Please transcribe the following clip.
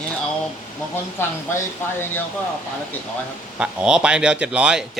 นี่เอาบางคนสั่งไปไฟอย่างเดียวก็ปลายละ700ครับ อ๋อไปอย่างเดียว700